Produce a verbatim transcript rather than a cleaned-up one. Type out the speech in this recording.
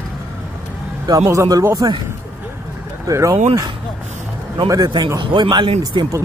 Vamos dando el bofe, pero aún no me detengo. Voy mal en mis tiempos.